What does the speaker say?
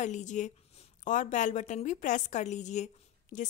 कर लीजिए और बेल बटन भी प्रेस कर लीजिए।